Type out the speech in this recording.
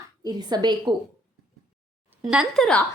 ಇರಿಸಬೇಕು. ನಂತರ.